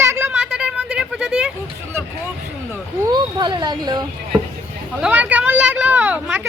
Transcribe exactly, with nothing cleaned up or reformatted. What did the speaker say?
লাগলো মা তারার মন্দিরে পুজো দিয়ে? খুব সুন্দর, খুব সুন্দর, খুব ভালো লাগলো। তোমার কেমন লাগলো মাকে?